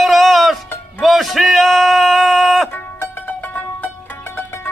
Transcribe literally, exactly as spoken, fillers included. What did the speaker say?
রস বসিয়া।